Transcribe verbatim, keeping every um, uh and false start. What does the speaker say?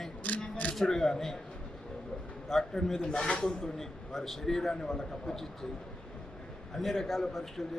పురుషుడు కానీ డాక్టర్ మీద నమ్మకంతో వారి శరీరాన్ని వాళ్ళకి అప్పగించి అన్ని రకాల పరీక్షలు.